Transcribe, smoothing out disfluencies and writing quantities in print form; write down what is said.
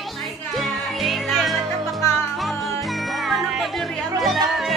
Bye guys. Salamat na pakaon. Ano pa diri ang